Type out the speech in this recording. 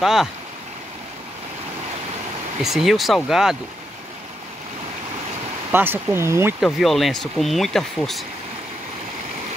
Esse rio Salgado passa com muita violência, com muita força.